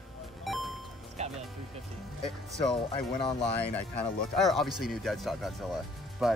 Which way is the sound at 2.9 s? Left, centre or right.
Centre.